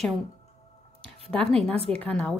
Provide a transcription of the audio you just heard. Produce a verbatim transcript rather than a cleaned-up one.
Się w dawnej nazwie kanału.